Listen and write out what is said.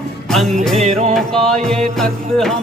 अंधेरों का ये तख्त हम।